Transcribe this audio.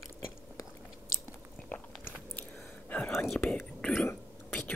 Herhangi bir dürüm.